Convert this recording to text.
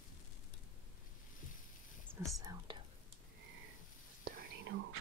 It's the sound of starting over.